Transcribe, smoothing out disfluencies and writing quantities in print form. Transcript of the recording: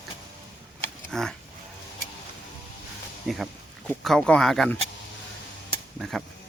นี่ครับคลุกเข้าหากัน นะครับ